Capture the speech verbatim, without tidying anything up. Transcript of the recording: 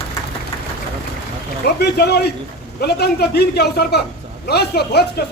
छब्बीस जनवरी गणतंत्र दिन के अवसर पर राष्ट्र ध्वज के।